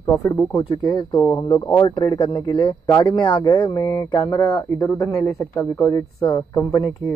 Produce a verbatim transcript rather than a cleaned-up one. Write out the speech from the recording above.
Profit book हो चुके हैं, तो हम लोग और ट्रेड करने के लिए गाड़ी में आ गए। मैं कैमरा इधर उधर नहीं ले सकता because it's company की।